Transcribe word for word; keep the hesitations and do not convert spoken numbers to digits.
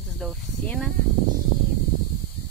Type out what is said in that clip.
Da oficina.